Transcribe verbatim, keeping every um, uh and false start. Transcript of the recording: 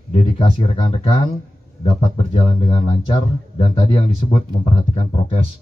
Dedikasi rekan-rekan dapat berjalan dengan lancar dan tadi yang disebut memperhatikan prokes.